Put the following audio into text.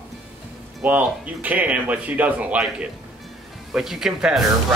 Well, you can, but she doesn't like it. But you can pet her,